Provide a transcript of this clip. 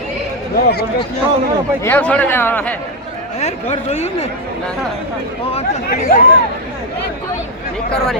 એમ છોડે જવાના હે. ઘર જોયું ને? નીકળવાની.